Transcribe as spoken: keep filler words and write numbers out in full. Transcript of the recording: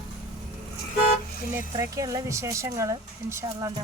പിന്നെ ഇത്രയൊക്കെയുള്ള വിശേഷങ്ങൾ. ഇൻഷാ അള്ളാ.